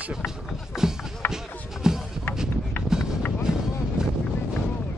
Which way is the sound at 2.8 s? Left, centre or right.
Left.